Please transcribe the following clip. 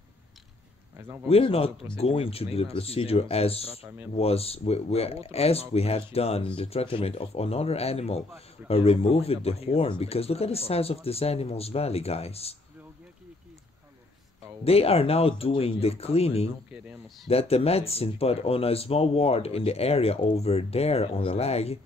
We are not going to do the procedure as we have done in the treatment of another animal, or remove the horn, because look at the size of this animal's belly, guys. They are now doing the cleaning that the medicine put on a small wart in the area over there on the leg.